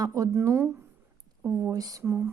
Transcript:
1/8.